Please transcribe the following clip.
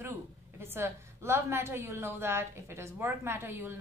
Through. If it's a love matter, you'll know that. If it is work matter, you'll